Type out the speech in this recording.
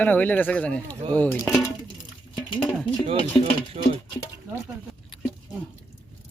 হইলে গেছে গেছে ওই। শোল শোল শোল।